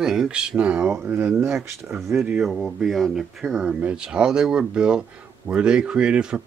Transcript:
Sphinx. Now, the next video will be on the pyramids, how they were built, were they created for